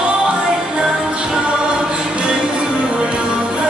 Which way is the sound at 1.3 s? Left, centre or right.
Right.